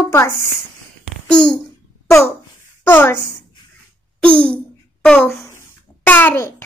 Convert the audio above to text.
Purse. P P purse. P P parrot.